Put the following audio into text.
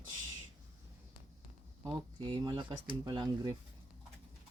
Okay, malakas din pala ang grip.